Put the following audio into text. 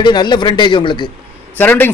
அடி நல்ல ஃப்ரண்டேஜ் உங்களுக்கு. சரௌண்டிங்.